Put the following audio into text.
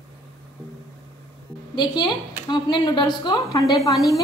देखिए हम अपने नूडल्स को ठंडे पानी में।